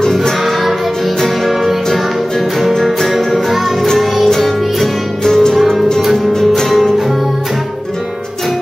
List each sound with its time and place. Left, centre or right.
0.0 s music: left
2.7 s music: centre
5.2 s music: centre
5.6 s music: centre